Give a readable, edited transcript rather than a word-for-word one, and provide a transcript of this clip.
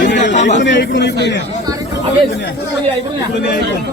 इकडून या, इकडून, इकडून या. इकडून या, इकडून या. इकडून या, इकडून.